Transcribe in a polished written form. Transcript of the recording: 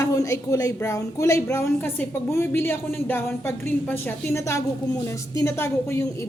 Dahon ay kulay brown. Kulay brown kasi pag bumibili ako ng dahon, pag green pa siya, tinatago ko muna. Tinatago ko yung iba.